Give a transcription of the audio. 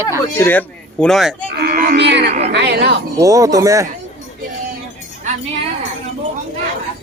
11ผู้น้อย แม่น่ะขายแล้ว โอ้ตัวแม่ แม่